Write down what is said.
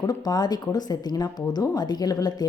கூட பாதி கூட சேர்த்திங்கன்னா போதும், அதிக அளவில்.